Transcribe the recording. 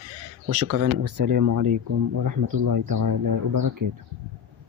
وشكرا والسلام عليكم ورحمة الله تعالى وبركاته.